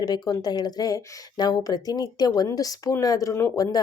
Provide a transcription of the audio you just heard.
ಹೇಳಬೇಕು ಅಂತ ಹೇಳಿದ್ರೆ, ನಾವು ಪ್ರತಿನಿತ್ಯ ಒಂದು ಸ್ಪೂನ್ ಆದ್ರೂ ಒಂದು.